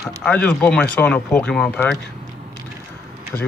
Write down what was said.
I just bought my son a Pokemon pack because he